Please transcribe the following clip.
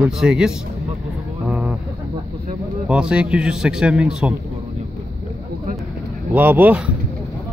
08, баасы 280 000 сом. Лабо.